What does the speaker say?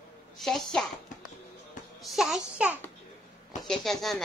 シャシャ。シャシャ。シャシャさん。